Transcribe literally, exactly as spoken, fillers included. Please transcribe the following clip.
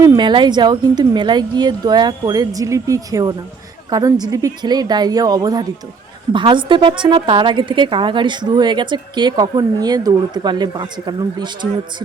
মেলায় যাও, কিন্তু মেলায় গিয়ে দয়া করে জিলিপি খেও না, কারণ জিলিপি খেলেই ডায়রিয়া অবধারিত। ভাজতে পারছে না, তার আগে থেকে কাড়াকাড়ি শুরু হয়ে গেছে, কে কখন নিয়ে দৌড়তে পারলে বাঁচে, কারণ বৃষ্টি হচ্ছিল।